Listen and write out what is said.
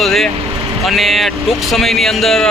છે અને ટૂંક સમયની અંદર.